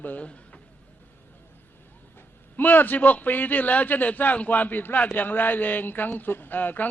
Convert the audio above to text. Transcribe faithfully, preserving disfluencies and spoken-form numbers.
อ เมื่อ สิบหก ปีที่แล้วฉันได้สร้างความผิดพลาดอย่างร้ายแรงครั้งสุดครั้ง